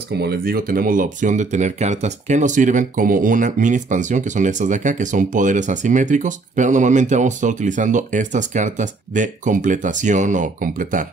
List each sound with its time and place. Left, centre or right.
0.1 s speech: right